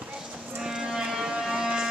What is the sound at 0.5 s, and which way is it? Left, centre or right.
Music, centre.